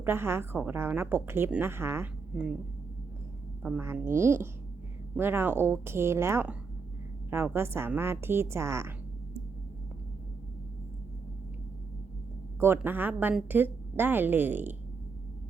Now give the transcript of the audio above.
นะคะของเราหน้าปกคลิปนะคะ ประมาณนี้ เมื่อเราโอเคแล้ว เราก็สามารถที่จะ กดนะคะบันทึกได้เลย